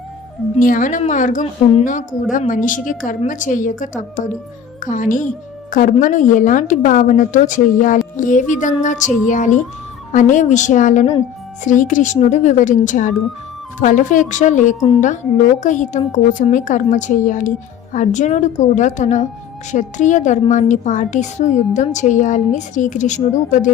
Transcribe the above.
జ్ఞాన మార్గం ఉన్నా కూడా మనిషికి కర్మ చెయ్యక తప్పదు. కానీ కర్మను ఎలాంటి భావనతో చెయ్యాలి, ఏ విధంగా చెయ్యాలి అనే విషయాలను శ్రీకృష్ణుడు వివరించాడు. ఫలాపేక్ష లేకుండా లోకహితం కోసమే కర్మ చెయ్యాలి. అర్జునుడు కూడా తన క్షత్రియ ధర్మాన్ని పాటిస్తూ యుద్ధం చేయాలని శ్రీకృష్ణుడు.